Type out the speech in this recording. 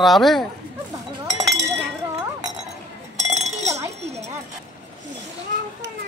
खराब है। भाई पी ले यार।